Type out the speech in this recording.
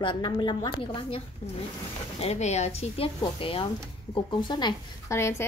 Là 55W như các bác nhé. Đấy là về chi tiết của cái cục công suất này. Sau đây em sẽ